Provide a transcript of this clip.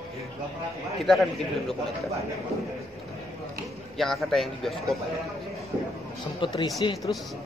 Kita akan bikin film dokumenter yang akan tayang di bioskop. Sempet risih terus.